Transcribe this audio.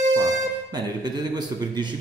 4. Bene, ripetete questo per 10.